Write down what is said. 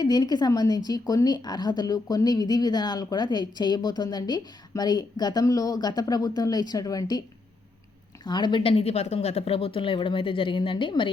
దీనికి సంబంధించి కొన్ని అర్హతలు, కొన్ని విధి విధానాలు కూడా చేయబోతోందండి. మరి గత ప్రభుత్వంలో ఇచ్చినటువంటి ఆడబిడ్డ నిధి పథకం గత ప్రభుత్వంలో ఇవ్వడం అయితే జరిగిందండి. మరి.